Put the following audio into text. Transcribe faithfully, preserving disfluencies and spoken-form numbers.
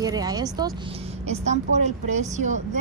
A estos están por el precio de